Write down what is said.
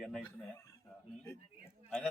ఇవన్నీ అవుతున్నాయా? అయినా.